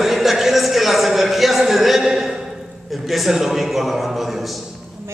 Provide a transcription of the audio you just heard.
Rinda? ¿Quieres que las energías te den? Empieza el domingo alabando a Dios.